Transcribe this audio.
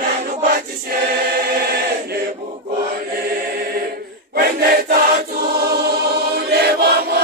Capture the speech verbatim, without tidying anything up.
Anukuatshishe ne bukole. Kwende tatu.